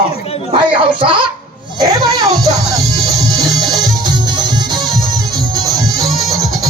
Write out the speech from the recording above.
बाई हौसा, ए बाई हौसा.